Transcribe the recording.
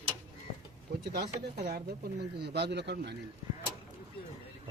क्वचित असेल एखादा अर्ध, पण मग बाजूला काढून आणेल.